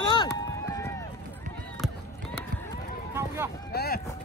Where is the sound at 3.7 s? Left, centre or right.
Left.